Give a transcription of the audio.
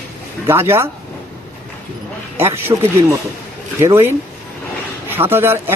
গাঁজা 100 কেজির মতো, হেরোইন 7,100।